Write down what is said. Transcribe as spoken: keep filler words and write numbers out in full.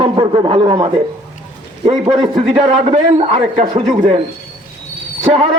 সম্পর্ক ভালো আমাদের। এই পরিস্থিতিটা রাখবেন আর একটা সুযোগ দেন। চেহারা।